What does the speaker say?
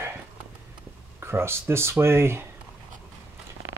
Cross this way.